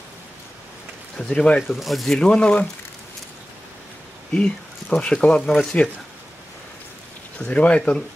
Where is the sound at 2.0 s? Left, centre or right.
Centre.